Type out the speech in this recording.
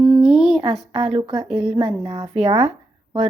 இன்னி அஸ்அலுக இல்மன் நாஃபிஆ.